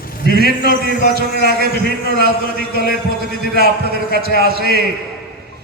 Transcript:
বিভিন্ন নির্বাচনের আগে বিভিন্ন রাজনৈতিক দলের প্রতিনিধিরা আপনাদের কাছে আসে।